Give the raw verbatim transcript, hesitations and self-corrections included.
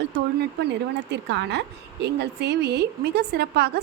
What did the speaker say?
தொழில்நுட்ப நிறுவனத்திற்கான எங்கள் சேவையை மிக சிறப்பாக.